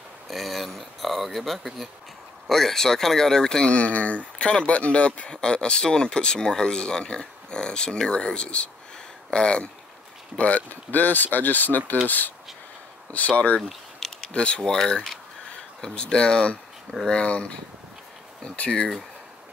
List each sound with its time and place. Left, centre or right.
0.3 s speech: centre; by 13.3 s left
13.6 s a sound: centre
14.3 s speech: left
14.6 s speech: centre
18.6 s speech: centre